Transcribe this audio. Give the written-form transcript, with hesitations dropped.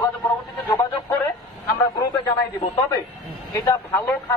পরবর্তীতে যোগাযোগ করে আমরা গ্রুপে জানাই দিব। তবে এটা ভালো।